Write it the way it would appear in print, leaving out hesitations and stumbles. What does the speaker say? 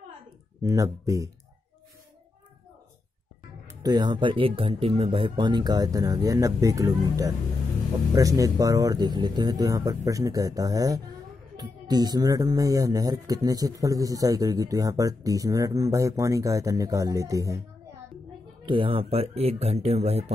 90। तो यहाँ पर एक घंटे में बहे पानी का आयतन आ गया 90 किलोमीटर। अब प्रश्न एक बार और देख लेते हैं। तो यहाँ पर प्रश्न कहता है तो 30 मिनट में यह नहर कितने क्षेत्रफल की सिंचाई करेगी। तो यहाँ पर 30 मिनट में बहे पानी का आयतन निकाल लेते हैं। तो यहाँ पर एक घंटे में बहे